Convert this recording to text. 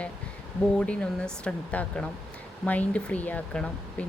ബോഡിനൊന്ന് strength ആക്കണം, mind free ആക്കണം. പിന്നെ.